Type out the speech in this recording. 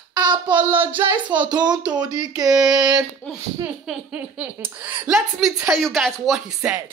Apologize for Tonto Dikeh. Let me tell you guys what he said.